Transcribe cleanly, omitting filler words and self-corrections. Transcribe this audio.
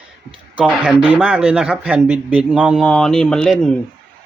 เกาะแผ่นดีมากเลยนะครับ แผ่นบิดบิดงองอนี่มันเล่น